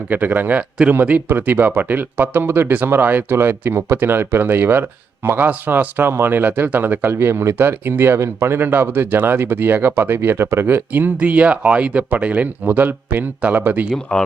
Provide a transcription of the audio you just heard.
கேட்டுக்கிறாங்க. திருமதி பிரதிபா பாட்டீல். 19 டிசம்பர் 1934 பிறந்த இவர் மகாராஷ்டிரா மாநிலத்தில் தனது கல்வியை முடித்தார். இந்தியாவின் 12வது ஜனாதிபதியாக பதவியேற்ற பிறகு இந்திய ஆயுதப்படைகளின் முதல் பெண் தளபதியும்.